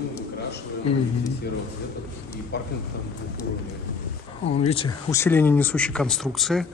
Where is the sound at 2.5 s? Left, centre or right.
Left.